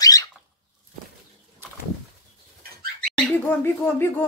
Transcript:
Бегом, бегом, бегом.